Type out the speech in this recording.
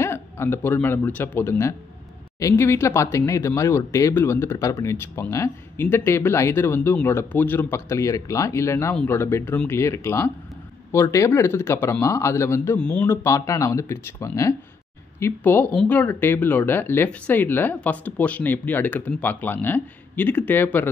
அந்த பொருள் மேலே முடித்தா போதுங்க. எங்கள் வீட்டில் பார்த்தீங்கன்னா இது மாதிரி ஒரு டேபிள் வந்து ப்ரிப்பேர் பண்ணி வச்சுப்போங்க. இந்த டேபிள் ஐதர் வந்து உங்களோட பூஜை ரூம் பக்கத்துலேயே இருக்கலாம், இல்லைன்னா உங்களோட பெட்ரூம்லேயே இருக்கலாம். ஒரு டேபிள் எடுத்ததுக்கப்புறமா அதில் வந்து 3 பார்ட்டாக நான் வந்து பிரிச்சுக்குவேங்க. இப்போது உங்களோட டேபிளோட லெஃப்ட் சைடில் ஃபஸ்ட்டு போர்ஷனை எப்படி அடுக்கிறதுன்னு பார்க்கலாங்க. இதுக்கு தேவைப்படுற